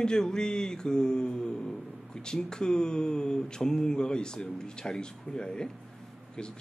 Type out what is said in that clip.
이제 우리 그 징크 전문가가 있어요. 우리 자링스 코리아에. 그래서 그